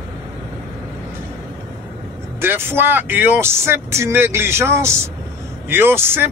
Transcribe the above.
Dèfwa, yon senp ti neglijans, yon senp.